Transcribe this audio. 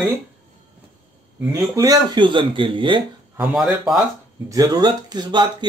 Nuclear fusion के लिए हमारे पास जरूरत किस बात की?